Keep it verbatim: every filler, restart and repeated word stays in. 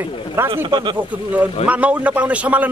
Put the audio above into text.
राजनीतिमा नउड्न पाउने सम्हाल्न।